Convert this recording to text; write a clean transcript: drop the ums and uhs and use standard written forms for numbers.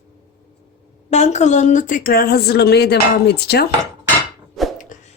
Ben kalanını tekrar hazırlamaya devam edeceğim.